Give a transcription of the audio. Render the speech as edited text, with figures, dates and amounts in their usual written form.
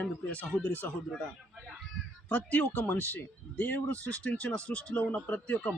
ప్రియ సహోదరి సహోదరుడా, ప్రతి ఒక్క మనిషి, దేవుడు సృష్టించిన సృష్టిలో ఉన్న ప్రతి ఒక్క.